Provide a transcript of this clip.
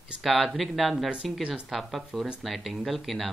इसका आधुनिक नाम नर्सिंग के संस्थापक फ्लोरेंस नाइटिंगेल के नाम।